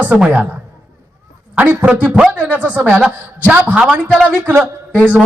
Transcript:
समय आला आणि प्रतिफळ देण्याचा समय आला. ज्या भावाने त्याला विकलं तेच.